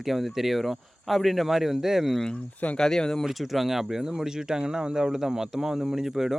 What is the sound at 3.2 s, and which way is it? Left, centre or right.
Speech, centre.